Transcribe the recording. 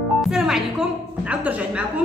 السلام عليكم، عاود رجعت معكم.